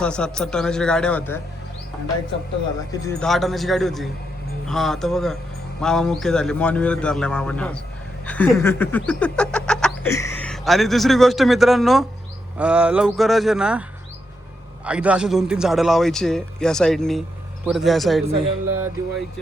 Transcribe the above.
7-7 टनाच्या गाड्या होत्या आणि डायरेक्ट चपटा झाला. किती, 10 टनाची गाडी होती. हा, आता बघा, मामा मुख्य झाले, मॉनवीरच धरलाय मामाने आज. आणि दुसरी गोष्ट मित्रांनो, लवकरच आहे ना, एकदा असे दोन तीन झाडं लावायचे या साईडनी, परत या साईडनी. सगळ्यांना दिवाळीच्या.